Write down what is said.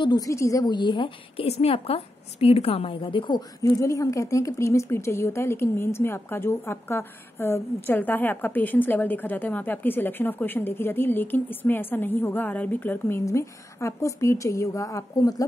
तो दूसरी चीज़ है वो ये है कि इसमें आपका स्पीड काम आएगा। देखो यूजुअली हम कहते हैं कि प्री में स्पीड चाहिए होता है, लेकिन मेंस में आपका जो आपका चलता है, आपका पेशेंस लेवल देखा जाता है, वहाँ पे आपकी selection of question देखी जाती है, लेकिन इसमें ऐसा नहीं होगा। RRB clerk mains में आपको स्पीड चाहिए होगा, आपको मतलब।